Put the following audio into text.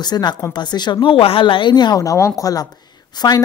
Say na compensation, no wahala, anyhow una wan call am. Final.